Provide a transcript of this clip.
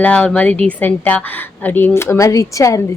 ஒரு மாதிரி டீசெண்டாக அப்படி ஒரு மாதிரி ரிச்சாக இருந்துச்சு.